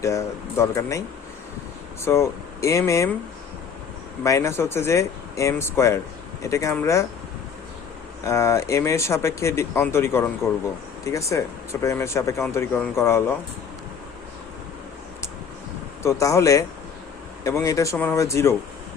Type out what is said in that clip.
এটা দরকার নেই। So M M minus হচ্ছে যে এম স্কোয়ার, এটাকে আমরা এম এর সাপেক্ষে অন্তরীকরণ করব, ঠিক আছে? ছোট এম এর সাপেক্ষে অন্তরীকরণ করা হলো। তো তাহলে এবং এটা সমান হবে জিরো।